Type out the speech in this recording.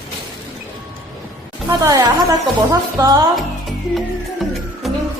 하다야, 하다 거 뭐 샀어?